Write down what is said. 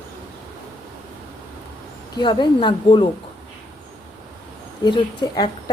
কি হবে না গোলক। এর হচ্ছে একটা।